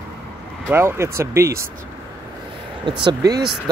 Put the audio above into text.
Well, it's a beast. It's a beast.